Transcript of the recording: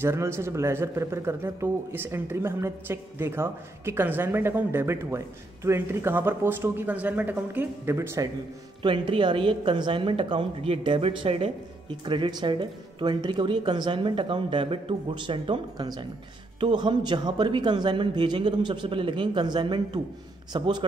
Journal से जब laser prepare करते हैं तो इस एंट्री में हमने चेक देखा कि consignment account debit हुआ है, तो एंट्री कहाँ पर पोस्ट होगी? कंसाइनमेंट अकाउंट के डेबिट साइड में। तो एंट्री आ रही है कंसाइनमेंट अकाउंट, ये डेबिट साइड है, ये क्रेडिट साइड है, तो एंट्री क्या हो रही है? Consignment account debit to goods sent on consignment. तो हम जहां पर भी कंसाइनमेंट भेजेंगे तो हम सबसे पहले लिखेंगे consignment to. Suppose.